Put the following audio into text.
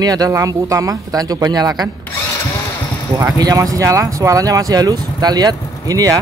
Ini ada lampu utama, kita coba nyalakan. Wah, akinya masih nyala, suaranya masih halus. Kita lihat ini ya.